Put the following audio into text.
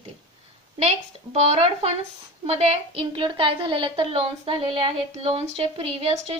Next, borrowed फंड्समध्ये include काय झालेलं आहे? तर लोन्स झालेले आहेत. लोन्सचे प्रिव्हियसचे.